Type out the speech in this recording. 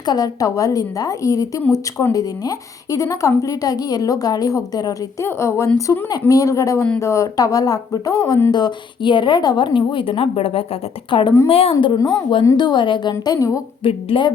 Colour ಟವಲಿಂದ ಈ ರೀತಿ ಮುಚ್ಕೊಂಡಿದ್ದೀನಿ. ಇದನ್ನು ಕಂಪ್ಲೀಟಾಗಿ ಎಲ್ಲೂ ಗಾಳಿ ಹೋಗದೆ ಇರೋ ರೀತಿ ಒಂದು ಸುಮ್ಮನೆ ಮೇಲ್ಗಡೆ ಒಂದು ಟವಲ್ ಹಾಕ್ಬಿಟ್ಟು ಒಂದು 2 ಅವರ್ ನೀವು ಇದನ್ನು ಬಿಡಬೇಕಾಗತ್ತೆ. ಕಡಿಮೆ ಅಂದ್ರೂ 1.5 ಗಂಟೆ ನೀವು ಬಿಡಲೇ.